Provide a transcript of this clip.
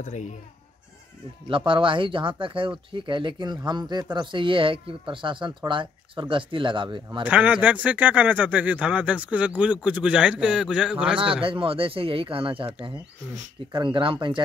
रही है। लापरवाही जहाँ तक है वो ठीक है, लेकिन हमारे तरफ से ये है कि प्रशासन थोड़ा इस पर गश्ती लगावे। हमारे थाना अध्यक्ष से क्या कहना चाहते हैं कि थाना अध्यक्ष को कुछ गुजारिश थाना अध्यक्ष महोदय से यही कहना चाहते हैं कि ग्राम पंचायत।